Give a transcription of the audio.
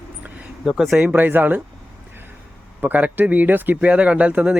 ഇതൊക്കെ സെയിം പ്രൈസാണ്. ഇപ്പോൾ correct video skip ചെയ്യാതെ കണ്ടാൽ തന്നെ.